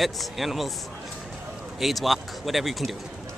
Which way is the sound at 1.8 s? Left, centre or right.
Centre.